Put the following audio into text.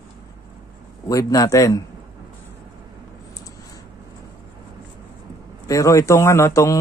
Wave natin. Pero itong ano, itong